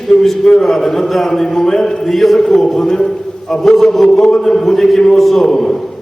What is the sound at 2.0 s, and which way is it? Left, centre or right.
Speech, centre.